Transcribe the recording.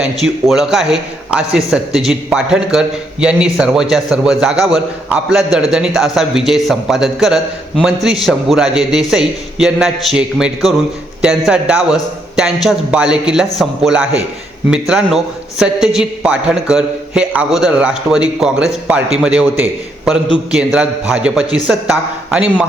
त्यांची ओळख आहे, असे सत्यजित पाटणकर यांनी सर्वच्या सर्व जागावर आपला दणदणीत असा विजय संपादन करत मंत्री शंभूराजे देसाई यांना चेकमेट करून त्यांचा डावस त्यांच्याच बालेकिल्ल्यात संपवला आहे. मित्रांनो, सत्यजित पाटणकर हे अगोदर राष्ट्रवादी काँग्रेस पार्टीमध्ये होते, परंतु केंद्रात भाजपाची सत्ता आणि